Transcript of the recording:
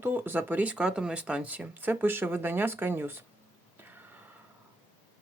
Запорізької атомної станції. Це пише видання Sky News.